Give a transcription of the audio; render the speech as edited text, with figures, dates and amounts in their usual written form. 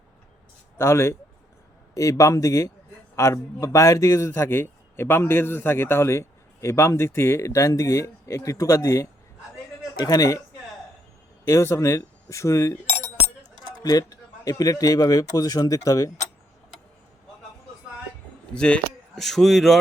তাহলে এই বাম দিকে, আর বাইরের দিকে যদি থাকে, এই বাম দিকে যদি থাকে তাহলে এই বাম দিক থেকে ডান দিকে একটি টোকা দিয়ে এখানে এই হচ্ছে আপনার সুইর প্লেট। এই প্লেটটি এইভাবে পজিশন দেখতে হবে যে সুই রড।